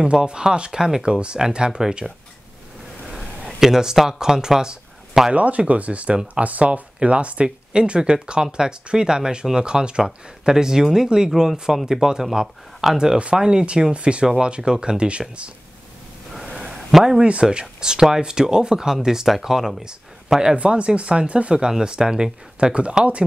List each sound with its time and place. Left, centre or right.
0.0 s speech: right
3.1 s a sound: centre
3.5 s speech: centre
5.3 s speech: right
16.6 s a sound: centre
17.2 s speech: right; by 19.7 s centre
20.5 s speech: right
21.5 s speech: centre